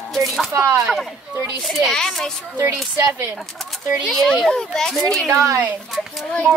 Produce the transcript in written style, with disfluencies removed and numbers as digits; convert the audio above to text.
35, 36, 37, 38, 39,